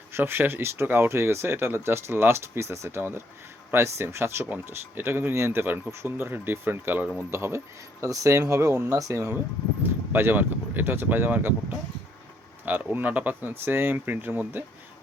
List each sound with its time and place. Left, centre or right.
0.1 s speech: right
9.8 s speech: right
12.6 s speech: right